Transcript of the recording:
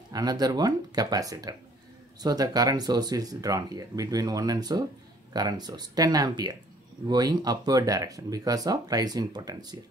Another one capacitor. So the current source is drawn here between 1 and so current source 10 ampere going upward direction because of rise in potential.